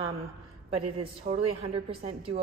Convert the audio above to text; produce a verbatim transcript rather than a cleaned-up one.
Um, but it is totally one hundred percent doable.